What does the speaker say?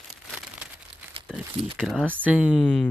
Такий красень.